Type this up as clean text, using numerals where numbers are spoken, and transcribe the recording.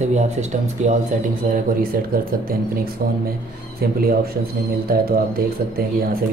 भी आप सिस्टम्स की ऑल सेटिंग्स वगैरह को रीसेट कर सकते हैं इन्फिनिक्स फ़ोन में। सिंपली ऑप्शंस में मिलता है, तो आप देख सकते हैं कि यहाँ से।